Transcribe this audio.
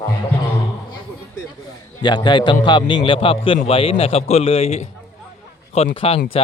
อยากได้ทั้งภาพนิ่งและภาพเคลื่อนไหวนะครับ ก็เลย ค่อนข้างจะ